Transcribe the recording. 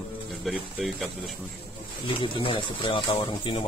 Ir daryt tai 40 minučių. Lygiai 2 mėnesiai praėjo nuo tavo rungtynių.